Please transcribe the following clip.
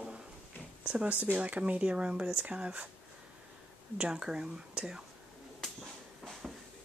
It's supposed to be like a media room, but it's kind of a junk room too.